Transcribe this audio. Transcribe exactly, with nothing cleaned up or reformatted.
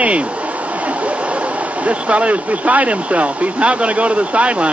This fella is beside himself. He's now going to go to the sideline.